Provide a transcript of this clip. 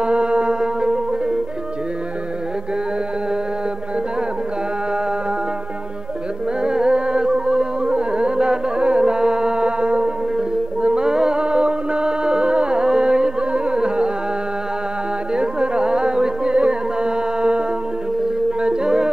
እጅግም ደምቃ ብትመስል አለላ ስማውና ይልሃል የሰራዊት ጌታ።